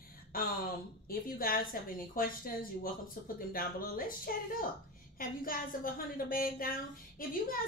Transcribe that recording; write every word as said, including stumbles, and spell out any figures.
Um, if you guys have any questions, you're welcome to put them down below. Let's chat it up. Have you guys ever hunted a bag down? If you guys